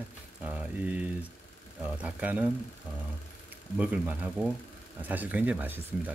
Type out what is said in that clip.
이 닭간은 먹을만하고 사실 굉장히 맛있습니다.